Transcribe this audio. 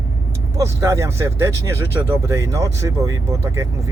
Pozdrawiam serdecznie, życzę dobrej nocy, bo tak jak mówiłem,